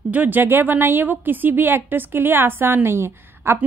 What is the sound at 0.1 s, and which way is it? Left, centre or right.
A woman's voice, right.